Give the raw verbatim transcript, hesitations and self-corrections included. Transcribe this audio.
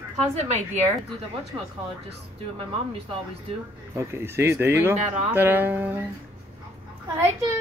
How's it, my dear? Do the whatchamacallit. Just do what my mom used to always do. Okay, see, there you go. That off. Ta-da. I do.